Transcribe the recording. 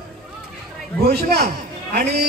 घोषणा आणि.